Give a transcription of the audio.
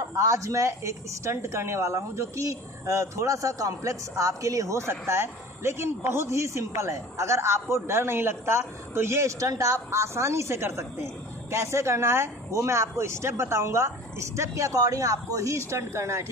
आज मैं एक स्टंट करने वाला हूं जो कि थोड़ा सा कॉम्प्लेक्स आपके लिए हो सकता है, लेकिन बहुत ही सिंपल है। अगर आपको डर नहीं लगता तो ये स्टंट आप आसानी से कर सकते हैं। कैसे करना है वो मैं आपको स्टेप बताऊंगा, स्टेप के अकॉर्डिंग आपको ही स्टंट करना है।